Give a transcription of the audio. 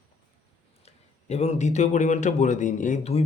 এবং দ্বিতীয় পরিমাণটা বলে দিন। এই দুই।